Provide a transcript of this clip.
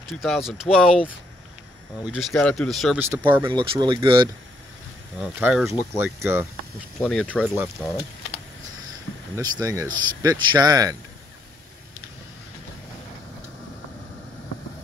2012. We just got it through the service department. It looks really good. Tires look like there's plenty of tread left on them. And this thing is spit shined.